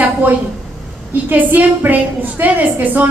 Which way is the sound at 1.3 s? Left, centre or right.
Right.